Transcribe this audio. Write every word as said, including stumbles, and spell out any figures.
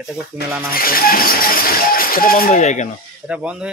থেকেও ফিমেল আনা হতো। সেটা বন্ধ হয়ে যায় কেন? সেটা বন্ধ হয়ে।